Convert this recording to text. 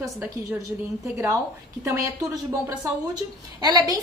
Essa daqui de gergelim integral, que também é tudo de bom pra saúde. Ela é bem